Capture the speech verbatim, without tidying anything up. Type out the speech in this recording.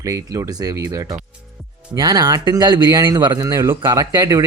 പ്ലേറ്റിലോട്ട് സെർവ് ചെയ്തു കേട്ടോ. ഞാൻ ആട്ടിൻകാൽ ബിരിയാണി എന്ന് പറഞ്ഞതേ ഉള്ളൂ. കറക്റ്റായിട്ട് ഇവിടെ.